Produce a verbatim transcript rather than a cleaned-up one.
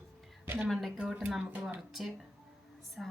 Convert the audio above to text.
മണ്ടയ്ക്കോട്ട് നമുക്ക് കുറച്ച്.